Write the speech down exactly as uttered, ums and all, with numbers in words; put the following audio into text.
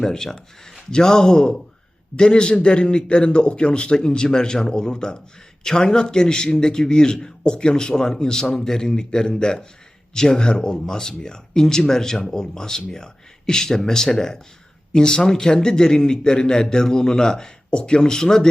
Mercan. Yahu denizin derinliklerinde, okyanusta inci mercan olur da kainat genişliğindeki bir okyanus olan insanın derinliklerinde cevher olmaz mı ya? İnci mercan olmaz mı ya? İşte mesele insanın kendi derinliklerine, derununa, okyanusuna.